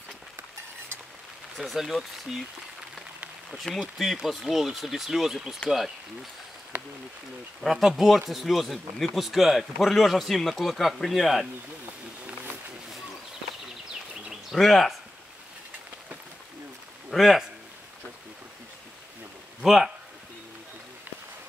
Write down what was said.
Це зальот всіх. Почему ти позволив собі сльози пускати? Ратоборці сльози не пускають. Упор лежа всім на кулаках прийнять. Раз. Раз. Два.